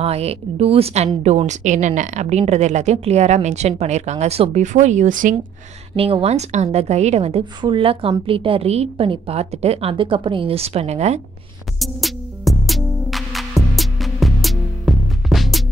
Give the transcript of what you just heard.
Two's and don'ts என்னென்ன அப்படின்றது எல்லாத்தையும் கிளியராக மென்ஷன் பண்ணியிருக்காங்க. So before using நீங்கள் ஒன்ஸ் அந்த கைடை வந்து ஃபுல்லாக கம்ப்ளீட்டாக ரீட் பண்ணி பார்த்துட்டு அதுக்கப்புறம் யூஸ் பண்ணுங்கள்.